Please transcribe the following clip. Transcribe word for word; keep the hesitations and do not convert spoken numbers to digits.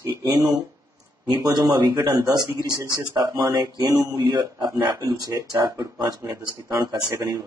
કે એનું નિપજોમાં વિઘટન દસ ડિગ્રી સેલ્સિયસ તાપમાને, કે નું મૂલ્ય આપને આપેલું છે ચાર પોઈન્ટ પાંચ ગુણ્યા દસની ત્રણ ઘાત સેકન્ડ.